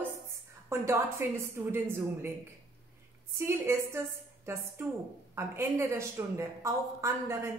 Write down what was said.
Und dort findest du den Zoom-Link. Ziel ist es, dass du am Ende der Stunde auch anderen